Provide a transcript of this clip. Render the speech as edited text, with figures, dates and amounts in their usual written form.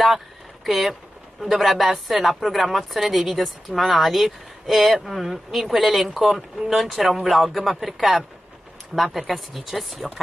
Che dovrebbe essere la programmazione dei video settimanali e in quell'elenco non c'era un vlog, ma perché si dice sì, ok.